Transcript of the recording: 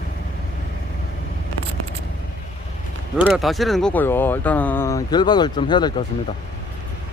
요래가 다 실어는 거고요. 일단은 결박을 좀 해야 될 것 같습니다.